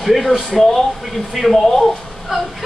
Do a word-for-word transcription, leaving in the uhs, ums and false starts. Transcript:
Big or small, we can feed them all. Oh,